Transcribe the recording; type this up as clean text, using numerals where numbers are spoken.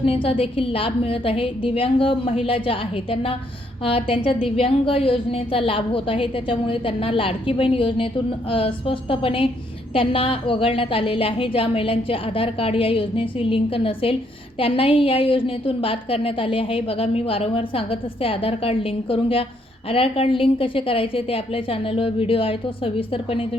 योजनेचा देखील लाभ मिळत आहे. दिव्यांग महिला ज्या आहेत त्यांना त्यांच्या दिव्यांग योजनेचा लाभ होत आहे. त्याच्यामुळे त्यांना लाडकी बहीण योजनेतून स्पष्टपणे त्यांना वगळण्यात आलेले आहे. ज्या महिलांचे आधार कार्ड या योजनेशी लिंक नसेल त्यांनाही या योजनेतून बाद करण्यात आले आहे. बघा, मी वारंवार सांगत असते, आधार कार्ड लिंक करून घ्या. आधार कार्ड लिंक कसे करायचे ते आपल्या चॅनलवर व्हिडिओ आहे, तो सविस्तरपणे तुम्ही.